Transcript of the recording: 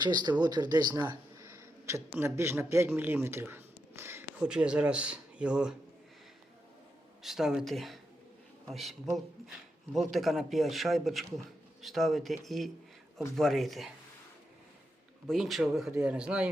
Чистив отвір десь на більш на 5 мм. Хочу я зараз його ставити, ось болтика на 5, шайбочку ставити і обварити. Бо іншого виходу я не знаю.